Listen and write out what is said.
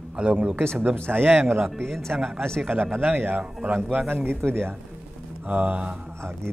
Kalau ngelukis sebelum saya yang ngerapiin, saya nggak kasih. Kadang-kadang ya orang tua kan gitu dia.